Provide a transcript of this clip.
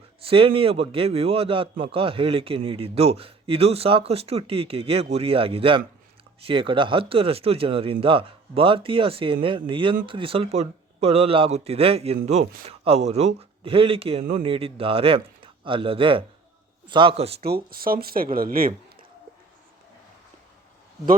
ಸೇನೆಯ ಬಗ್ಗೆ ವಿವಾದಾತ್ಮಕ ಹೇಳಿಕೆ ನೀಡಿದ್ದು, ಇದು ಸಾಕಷ್ಟು ಟೀಕೆಗೆ ಗುರಿಯಾಗಿದೆ. 10%ರಷ್ಟು ಜನರಿಂದ ಭಾರತೀಯ ಸೇನೆ ನಿಯಂತ್ರಿಸಲ್ಪಡಲಾಗುತ್ತಿದೆ ಎಂದು ಅವರು ಹೇಳಿಕೆಯನ್ನು ನೀಡಿದ್ದಾರೆ. ಅಲ್ಲದೆ ಸಾಕಷ್ಟು ಸಂಸ್ಥೆಗಳಲ್ಲಿ.